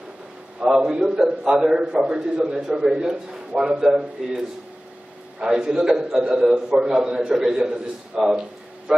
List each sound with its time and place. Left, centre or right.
0.7 s a man's voice: centre
3.5 s a man's voice: right
5.4 s a man's voice: centre